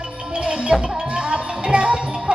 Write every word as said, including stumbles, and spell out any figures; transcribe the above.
นี่จะภาพรับ